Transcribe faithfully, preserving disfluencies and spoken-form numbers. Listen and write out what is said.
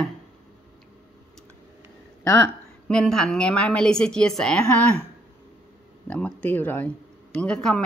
Đó, Ninh Thành ngày mai Mai Ly sẽ chia sẻ ha. Đã mất tiêu rồi những cái comment.